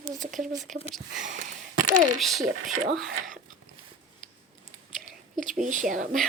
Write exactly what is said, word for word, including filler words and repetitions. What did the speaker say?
Kırmızı kırmızı kırmızı. Böyle bir şey yapıyor. Hiçbir işe yaramıyor.